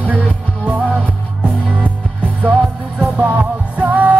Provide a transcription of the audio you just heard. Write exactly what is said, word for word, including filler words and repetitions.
ผิดหวัง ตอนที่เธอบอกฉั